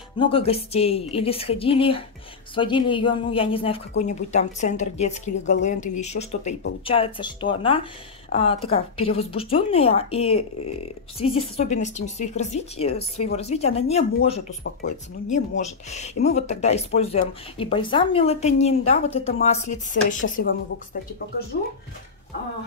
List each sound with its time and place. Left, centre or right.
0.2 s a woman's voice: centre